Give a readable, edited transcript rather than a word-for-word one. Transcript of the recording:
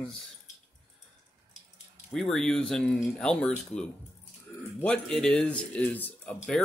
We were using Elmer's glue. What it is, is a bear.